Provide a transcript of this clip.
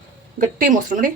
ಗಟ್ಟಿ ಮೊಸರು ನೋಡಿ.